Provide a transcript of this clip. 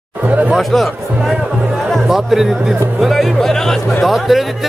Başla. Dağıttırı. Dağıttırı.